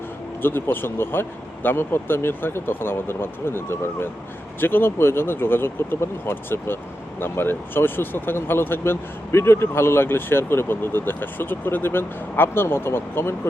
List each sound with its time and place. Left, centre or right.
0.4 s speech: left